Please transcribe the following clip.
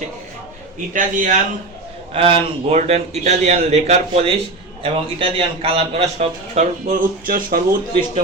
Italian golden, Italian lacquer polish এবং Italian colour করা সব সর্বোচ্চ সর্বোৎকৃষ্ট।